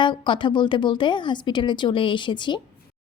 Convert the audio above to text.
কথা বলতে বলতে হসপিটালে চলে এসেছি।